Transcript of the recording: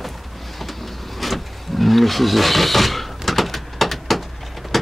And this is a